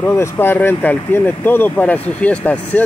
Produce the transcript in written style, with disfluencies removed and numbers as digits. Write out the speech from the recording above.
Road Spa Rental tiene todo para sus fiestas.